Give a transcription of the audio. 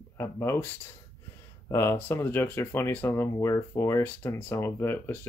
at most. Some of the jokes are funny, some of them were forced, and some of it was